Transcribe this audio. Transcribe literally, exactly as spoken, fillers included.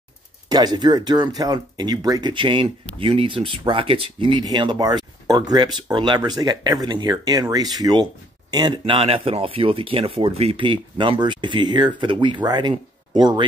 Guys, if you're at Durhamtown and you break a chain, you need some sprockets, you need handlebars or grips or levers. They got everything here, and race fuel and non-ethanol fuel if you can't afford V P numbers. If you're here for the week riding or racing,